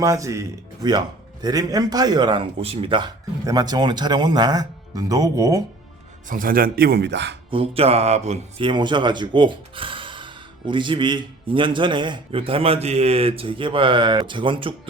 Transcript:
달맞이 구역 대림 엠파이어라는 곳입니다. 때마침 오늘 촬영 온 날 눈도 오고 성탄절 이브입니다. 구독자분 DM 오셔가지고 우리 집이 2년 전에 요 달맞이의 재개발 재건축.